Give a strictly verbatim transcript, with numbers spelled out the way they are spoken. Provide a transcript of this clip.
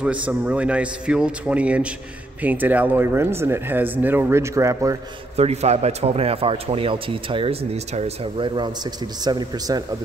With some really nice fuel twenty inch painted alloy rims, and it has Nitto Ridge Grappler thirty-five by twelve and a half R twenty L T tires, and these tires have right around sixty to seventy percent of the